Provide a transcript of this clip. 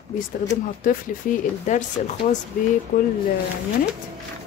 بيستخدمها الطفل في الدرس الخاص بكل unit.